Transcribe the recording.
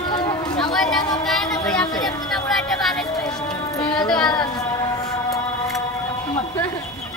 నాకు ఒక ఆయన అక్క చెప్తున్నా కూడా అంటే బాగానే.